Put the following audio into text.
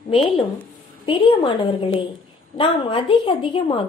மேலும் பிரியமானவர்களே, நாம் அதிக அதிகமாக